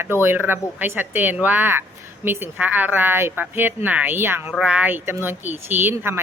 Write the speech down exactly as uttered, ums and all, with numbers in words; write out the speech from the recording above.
โดยระบุให้ชัดเจนว่ามีสินค้าอะไรประเภทไหนอย่างไรจำนวนกี่ชิ้นทำไม